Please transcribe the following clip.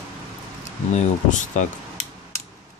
Мы его просто так.